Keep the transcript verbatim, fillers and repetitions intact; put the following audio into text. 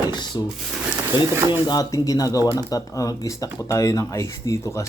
Ice. So ganito po yung ating ginagawa. Nag-stock po tayo ng ice dito kasi.